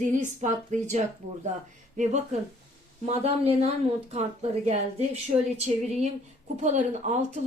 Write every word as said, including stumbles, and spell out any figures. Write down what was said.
Deniz patlayacak burada. Ve bakın, Madame Lenormand kartları geldi. Şöyle çevireyim. Kupaların altılı.